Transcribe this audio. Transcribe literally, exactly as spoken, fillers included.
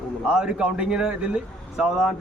ആ ഒരു കൗണ്ടിങ്ങിന് ഇതിൽ സാവധാനത്തിൽ.